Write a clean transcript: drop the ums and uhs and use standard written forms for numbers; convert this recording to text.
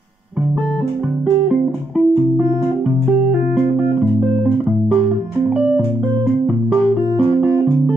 (no speech)